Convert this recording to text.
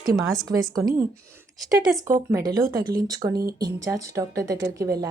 Mask వేసుకొని stethoscope మెడలో తగిలించుకొని incharge doctor దగ్గరికి వెళ్ళారు.